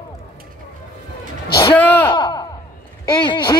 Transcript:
Ja! AG.